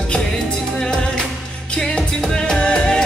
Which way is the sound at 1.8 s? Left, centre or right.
Centre.